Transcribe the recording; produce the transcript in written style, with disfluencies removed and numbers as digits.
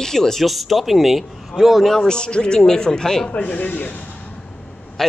Ridiculous. You're stopping me. You're now restricting me from paying. Stop being an idiot. Hey,